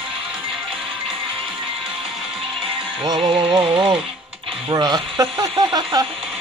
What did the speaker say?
Whoa, whoa, whoa, whoa, whoa. Bruh.